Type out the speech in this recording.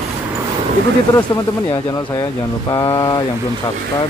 Ikuti terus teman-teman ya channel saya. Jangan lupa yang belum subscribe.